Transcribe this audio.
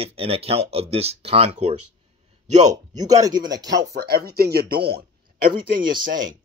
An account of this concourse. Yo, you got to give an account for everything you're doing, everything you're saying.